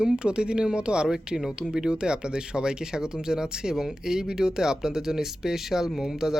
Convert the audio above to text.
প্রতিদিনের মতো আরও একটি নতুন ভিডিওতে আপনাদের সবাইকে স্বাগতম জানাচ্ছি এবং এই ভিডিওতে আপনাদের জন্য স্পেশাল মুমতাজ।